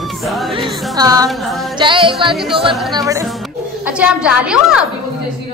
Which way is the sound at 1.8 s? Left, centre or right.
Centre.